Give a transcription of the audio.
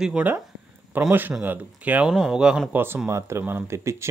ఇది కూడా ప్రమోషన్ కాదు, కేవలం అవగాహన కోసం మాత్రమే మనం తెప్పించాం.